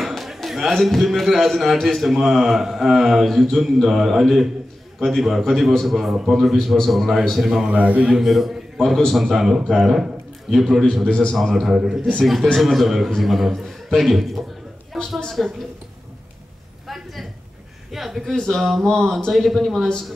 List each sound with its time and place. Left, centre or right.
0.0 s a man's voice: centre
7.7 s a man's voice: right
8.2 s a man's voice: centre
11.1 s a man's voice: centre
11.5 s a man's voice: centre
15.0 s a woman's voice: centre
16.8 s a sound: centre
17.9 s a man's voice: centre
18.2 s a man's voice: centre